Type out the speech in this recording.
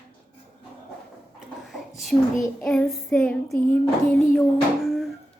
Şimdi en sevdiğim geliyor.